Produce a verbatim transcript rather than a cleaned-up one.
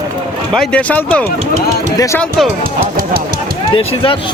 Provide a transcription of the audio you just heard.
ভাই দেশাল তো, দেশাল তো, দেশি জাত।